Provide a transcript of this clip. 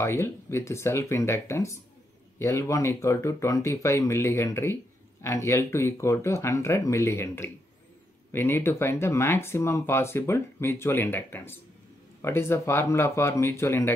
Coil with self inductance L1 equal to 25 millihenry and L2 equal to 100 millihenry. We need to find the maximum possible mutual inductance. What is the formula for mutual inductance?